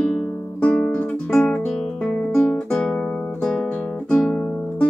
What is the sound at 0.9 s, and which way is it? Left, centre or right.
Guitar, left.